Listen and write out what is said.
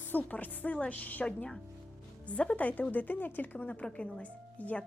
Суперсила щодня. Запитайте у дитини, як тільки вона прокинулась,